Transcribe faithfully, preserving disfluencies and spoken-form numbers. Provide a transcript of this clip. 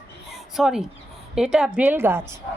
Sorry, এটা bell গাছ।